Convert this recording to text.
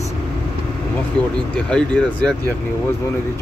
مخکې ورته انتهایی ډیره زیات یخني، اوس دونه دي.